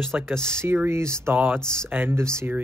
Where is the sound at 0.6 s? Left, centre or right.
Right.